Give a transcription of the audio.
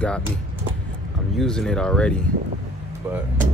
Got me. I'm using it already, but.